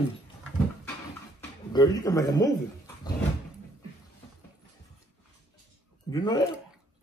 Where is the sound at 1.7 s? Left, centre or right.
Centre.